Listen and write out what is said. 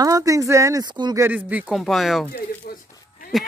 A nɔ tink se ɛni skul gɛt dis big kɔmpawnd ya.